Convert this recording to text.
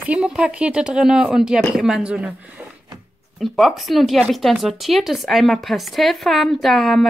Fimo-Pakete drin und die habe ich immer in so eine Boxen und die habe ich dann sortiert. Das ist einmal Pastellfarben, da haben wir